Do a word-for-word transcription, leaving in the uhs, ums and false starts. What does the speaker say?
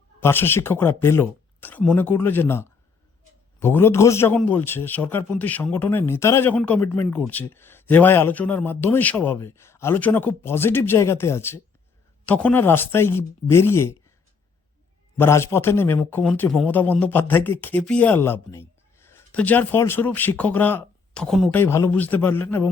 পার্শ্ব শিক্ষকরা পেল, তারা মনে করলো যে না, ভগীরথ ঘোষ যখন বলছে, সরকারপন্থী সংগঠনের নেতারা যখন কমিটমেন্ট করছে যে ভাই আলোচনার মাধ্যমেই সব হবে, আলোচনা খুব পজিটিভ জায়গাতে আছে, তখন আর রাস্তায় বেরিয়ে বা রাজপথে নেমে মুখ্যমন্ত্রী মমতা বন্দ্যোপাধ্যায়কে খেপিয়ে আর লাভ নেই। তো যার ফলস্বরূপ শিক্ষকরা তখন ওটাই ভালো বুঝতে পারলেন এবং।